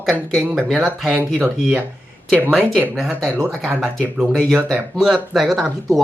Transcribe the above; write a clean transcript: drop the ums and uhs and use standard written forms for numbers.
กันเกร็งแบบนี้แล้วแทงทีต่อทีอะเจ็บไหมเจ็บนะฮะแต่ลดอาการบาดเจ็บลงได้เยอะแต่เมื่อใดก็ตามที่ตัว